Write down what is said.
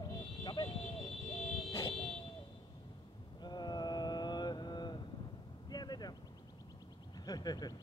Jump it. Yeah, lay down.